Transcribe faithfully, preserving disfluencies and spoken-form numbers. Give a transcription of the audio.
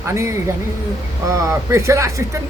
आणि यांनी special assistant.